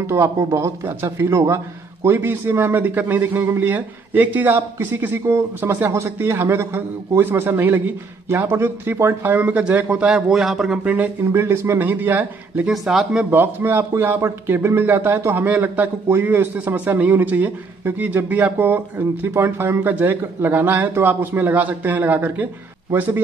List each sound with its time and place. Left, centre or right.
0.0 s speech: right
5.9 s speech: right; by 10.2 s centre
10.3 s speech: centre
10.8 s speech: centre
11.8 s speech: right
12.6 s speech: centre
13.2 s speech: right